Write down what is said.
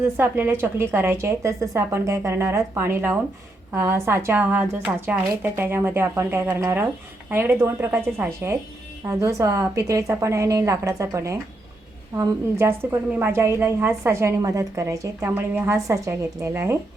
जसं आपल्याला चकली करायची आहे तसं तसं आपण काय करणार आहोत, पाणी लावून साचा, हा जो साचा आहे तर त्याच्यामध्ये आपण काय करणार आहोत. माझ्याकडे दोन प्रकारचे साचे आहेत, जो पितळेचा पण आहे आणि लाकडाचा पण आहे. जास्त करून मी माझ्या आईला ह्याच साच्याने मदत करायची, त्यामुळे मी हाच साचा घेतलेला आहे.